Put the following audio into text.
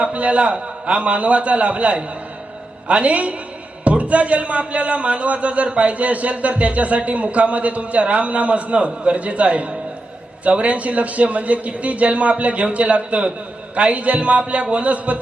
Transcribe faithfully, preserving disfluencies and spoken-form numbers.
आपल्याला हा मानवाचा लाभलाय आणि पुढचा जन्म आपल्याला मानवाचा जर पाहिजे असेल तर त्याच्यासाठी मुखामध्ये तुमच्या रामनाम असणं गरजेचं आहे. चौऱ्याऐंशी लक्ष म्हणजे किती जन्म आपल्या घेवचे लागतात. काही जन्म आपल्या वनस्पती.